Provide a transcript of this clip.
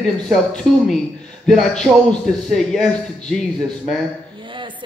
Himself to me that I chose to say yes to Jesus, man. Yes.